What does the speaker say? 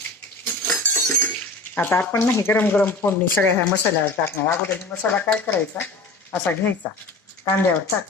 आता आपण ना हे गरम गरम फोडणी सगळ्या ह्या मसाल्यावर टाकणार. अगोदर हे मसाला काय करायचा, असा घ्यायचा, कांद्यावर टाक.